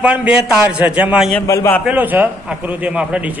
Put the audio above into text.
પણ બે તાર છે, જેમાં અહીંયા બલ્બ આપેલો છે આકૃતિમાં આપણે.